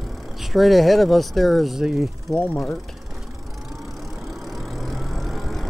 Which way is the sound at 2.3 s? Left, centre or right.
Left.